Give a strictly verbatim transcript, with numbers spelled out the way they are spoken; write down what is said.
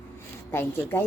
Thank you guys.